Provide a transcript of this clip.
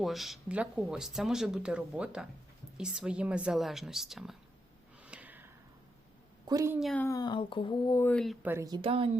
Тож, для когось це може бути робота із своїми залежностями. Куріння, алкоголь, переїдання.